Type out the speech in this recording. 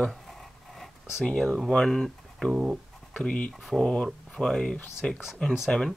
CL 1, 2, 3, 4, 5, 6 and 7.